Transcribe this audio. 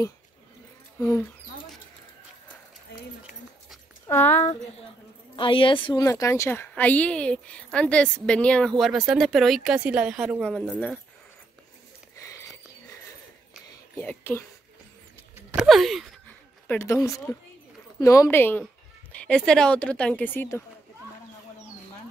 Ah, ahí es una cancha. Allí antes venían a jugar bastante, pero hoy casi la dejaron abandonada. Y aquí. Ay, perdón. No, hombre. Este era otro tanquecito.